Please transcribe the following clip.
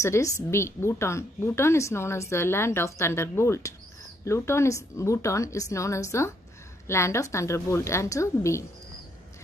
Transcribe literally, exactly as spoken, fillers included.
Answer is B. Bhutan. Bhutan is known as the land of thunderbolt. Bhutan is, Bhutan is known as the land of thunderbolt. Answer B.